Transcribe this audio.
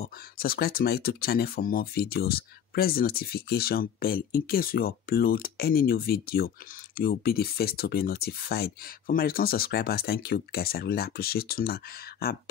Subscribe to my YouTube channel for more videos. Press the notification bell in case we upload any new video. You will be the first to be notified. For my return subscribers, thank you guys. I really appreciate you now.